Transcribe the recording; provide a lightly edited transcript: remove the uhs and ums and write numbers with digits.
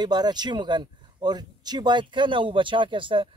ای باره چی موگن اور چی باید کنه او بچا که استه.